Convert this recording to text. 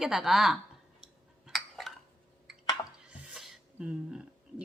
에다가.